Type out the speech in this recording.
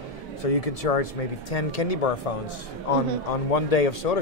So you could charge maybe 10 candy bar phones on one day of solar.